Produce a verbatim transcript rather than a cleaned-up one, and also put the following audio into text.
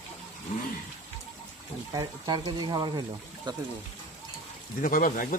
চার কেজি খাবার খেলো। চার কেজি। দিনে কয়বার? একবার।